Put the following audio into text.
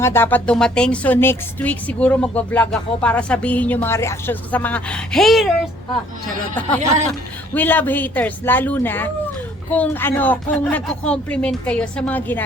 Dapat dumating. So next week siguro magba-vlog ako para sabihin yung mga reactions ko sa mga haters. Ah, charot. We love haters, lalo na kung nagko-compliment kayo sa mga ginagawa.